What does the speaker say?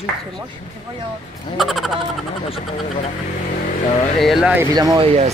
Parce que moi, je suis prévoyante. Ouais, non, bah, voilà. Et là, évidemment, il y a